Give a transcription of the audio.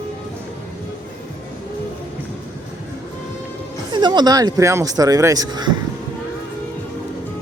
Йдемо далі, прямо Староєврейську.